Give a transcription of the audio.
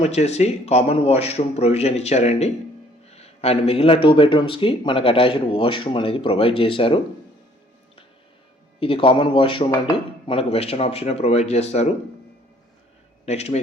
వచ్చేసి common washroom provision ఇచ్చారండి. And మిగిలిన టూ బెడ్రూమ్స్కి మనకు అటాచ్డ్ వాష్రూమ్ అనేది ప్రొవైడ్ చేశారు. ఇది కామన్ వాష్రూమ్ అండి. మనకు వెస్టర్న్ ఆప్షనే ప్రొవైడ్ చేస్తారు. నెక్స్ట్ మీకు.